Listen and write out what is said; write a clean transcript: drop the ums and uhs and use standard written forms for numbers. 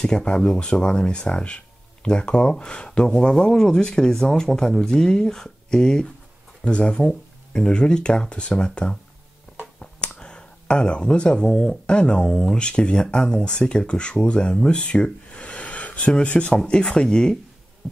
Capable de recevoir des messages. D'accord? Donc, on va voir aujourd'hui ce que les anges vont à nous dire et nous avons une jolie carte ce matin. Alors, nous avons un ange qui vient annoncer quelque chose à un monsieur. Ce monsieur semble effrayé.